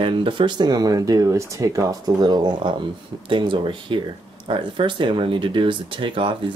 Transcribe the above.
And the first thing I'm going to do is take off the little things over here. Alright, the first thing I'm going to need to do is to take off these